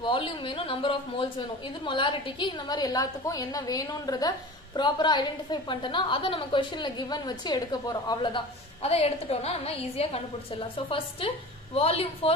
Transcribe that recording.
Volume வேணும், number of moles வேணும். இது மொலாரிட்டிக்கு இந்த மாதிரி எல்லாத்துக்கும் என்ன வேணும்ன்றத ப்ராப்பரா ஐடென்டிஃபை பண்ணிட்டோம்னா அதை நம்ம கொஸ்டின்ல கிவன் வச்சு எடுக்க போறோம், அவ்வளவுதான். அதை எடுத்துட்டோம்னா நம்ம ஈஸியா கண்டுபிடிச்சிடலாம். So first volume 4.